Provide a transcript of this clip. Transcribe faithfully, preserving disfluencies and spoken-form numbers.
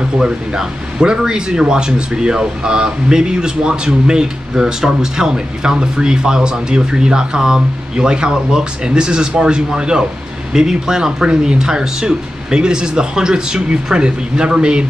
Cool everything down. Whatever reason you're watching this video, uh, maybe you just want to make the Starboost helmet. You found the free files on D O three D dot com, you like how it looks, and this is as far as you want to go. Maybe you plan on printing the entire suit. Maybe this is the hundredth suit you've printed, but you've never made